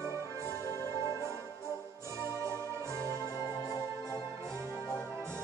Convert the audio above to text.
(no speech)